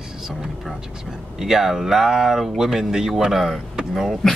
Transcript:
So many projects, man. You got a lot of women that you want to, you know.